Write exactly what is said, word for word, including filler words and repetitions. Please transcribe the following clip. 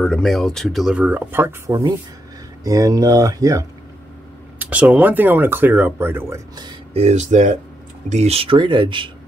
The mail to deliver a part for me. And uh, yeah. So one thing I want to clear up right away is that the straight edge